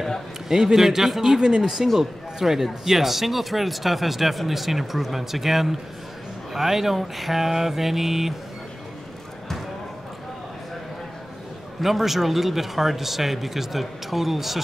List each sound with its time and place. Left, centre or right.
0.5 s speech: centre
1.2 s speech: right
11.8 s speech: centre